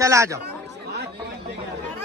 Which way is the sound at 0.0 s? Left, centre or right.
Centre.